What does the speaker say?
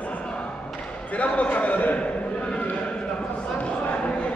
Selam kameraları.